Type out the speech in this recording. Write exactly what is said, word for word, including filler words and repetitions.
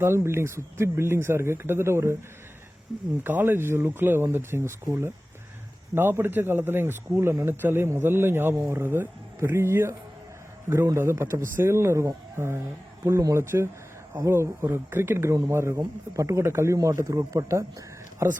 பார்த்தாலும் பில்டிங், சுற்றி பில்டிங்ஸாக இருக்குது. கிட்டத்தட்ட ஒரு காலேஜ் லுக்கில் வந்துடுச்சு எங்கள் ஸ்கூலு. நான் படித்த காலத்தில் எங்கள் ஸ்கூலில் நினச்சாலே முதல்ல ஞாபகம் வர்றது பெரிய கிரவுண்டு. அது பச்சை பசேல்னு இருக்கும். புல் முளைச்சி அவ்வளோ ஒரு கிரிக்கெட் கிரவுண்டு மாதிரி இருக்கும். பட்டுக்கோட்டை கல்வி மாவட்டத்திற்கு உட்பட்ட அரசு.